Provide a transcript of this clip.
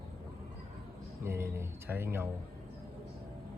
นี่ใช้เงา